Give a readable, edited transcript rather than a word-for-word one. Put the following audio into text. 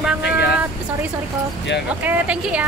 Banget. Sorry, sorry kok. Ya, Oke, thank you ya.